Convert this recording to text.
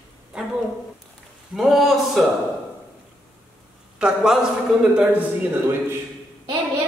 Tá bom. Nossa! Tá quase ficando de tardezinha da noite. É mesmo?